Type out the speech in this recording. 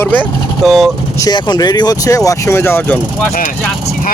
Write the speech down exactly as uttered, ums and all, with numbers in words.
করবে। তো সে এখন রেডি হচ্ছে ওয়াশরুমে যাওয়ার জন্য। যাচ্ছি।